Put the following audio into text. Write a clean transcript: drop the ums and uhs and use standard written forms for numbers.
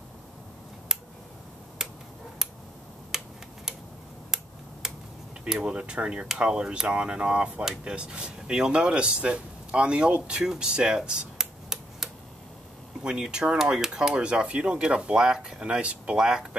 To be able to turn your colors on and off like this. And you'll notice that on the old tube sets, when you turn all your colors off, you don't get a nice black